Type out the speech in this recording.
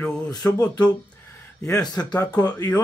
U subotu, jeste tako i